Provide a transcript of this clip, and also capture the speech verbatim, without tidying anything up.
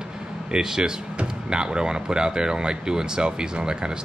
It's just not what I wanna put out there. I don't like doing selfies and all that kind of stuff.